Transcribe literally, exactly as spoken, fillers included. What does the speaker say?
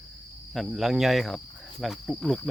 นั่นหลังใหญ่ครับหลังปุกลุก